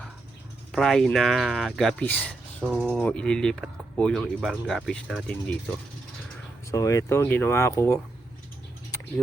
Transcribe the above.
Fry na guppies. So ililipat ko po yung ibang guppies natin dito. So ito ang ginawa ko.